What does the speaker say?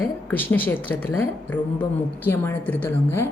கிருஷ்ண கஷேத்திரத்தில் ரொம்ப முக்கியமான திருத்தலங்க.